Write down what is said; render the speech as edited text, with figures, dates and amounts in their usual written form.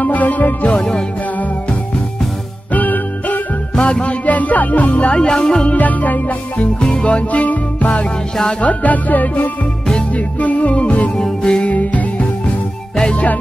Maw she jaw ni ga. Ma kaji ten hta num la yang mung yak ai la, dinghku gawn chying, ma kaji sha gaw dat she hku, myit dik kun ngu myit n di. Dai sha